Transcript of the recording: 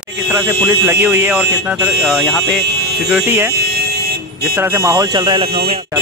किस तरह से पुलिस लगी हुई है और कितना तरह यहाँ पे सिक्योरिटी है, जिस तरह से माहौल चल रहा है लखनऊ में।